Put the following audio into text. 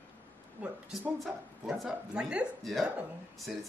What? Just pull the top. Pull the top. Like this? Yeah. Oh. Set it.